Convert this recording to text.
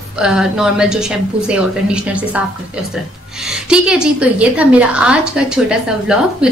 Normal जो shampoo से और कंडीशनर से साफ करते हैं उस तरह। ठीक है जी, तो ये था मेरा आज का छोटा सा व्लॉग।